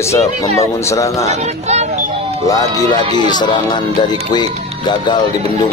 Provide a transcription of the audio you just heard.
Membangun serangan. Lagi-lagi serangan dari Quick gagal dibendung.